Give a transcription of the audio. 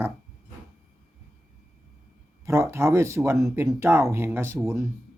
เพราะท้าวเวสสุวรรณเป็นเจ้าแห่งอสูร